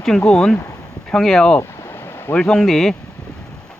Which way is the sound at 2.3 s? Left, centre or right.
Centre.